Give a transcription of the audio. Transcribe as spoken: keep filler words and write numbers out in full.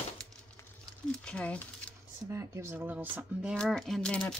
Okay, so that gives it a little something there. And then a